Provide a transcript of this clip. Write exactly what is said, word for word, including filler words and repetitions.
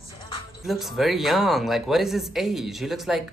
He looks very young. Like, what is his age? He looks like